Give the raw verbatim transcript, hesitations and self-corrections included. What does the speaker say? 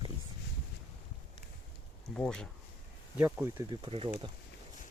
Боже, дякую тобі, природа.